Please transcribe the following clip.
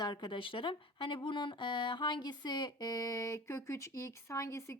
Arkadaşlarım. Hani bunun hangisi kök 3x, hangisi